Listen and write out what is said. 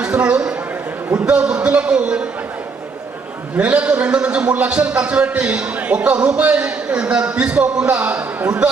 ఇస్తున్నాడు. వృద్ధులకు నెలకు 2 నుంచి 3 లక్షలు ఖర్చు పెట్టి ఒక్క రూపాయి తీసుకోకుండా వృద్ధ.